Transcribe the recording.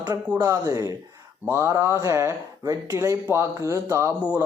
கூடாது. மாறாக வெற்றிலை பாக்கு தாம்பூலம்.